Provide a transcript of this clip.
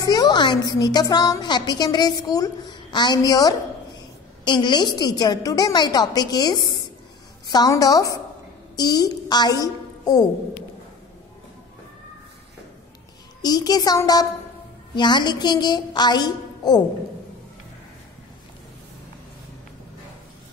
You. I am Sunita from Happy Cambridge School. I am your English teacher. Today my topic is sound of E I O. E के sound आप यहाँ लिखेंगे आई ओ।